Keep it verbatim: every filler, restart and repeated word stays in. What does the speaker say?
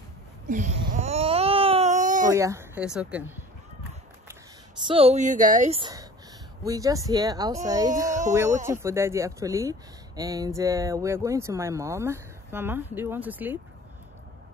Oh yeah, it's okay. So you guys, we just here outside. We're waiting for daddy actually, and uh, we're going to my mom. Mama, do you want to sleep?